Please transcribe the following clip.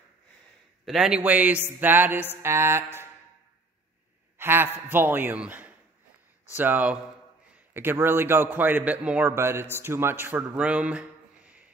But anyways, that is at half volume. So it could really go quite a bit more, but it's too much for the room.